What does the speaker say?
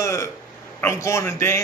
I'm going to dance.